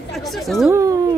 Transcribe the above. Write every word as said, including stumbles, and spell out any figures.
Ooh.